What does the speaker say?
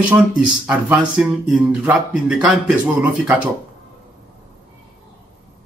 Is advancing in the kind pace wey we no fit catch up.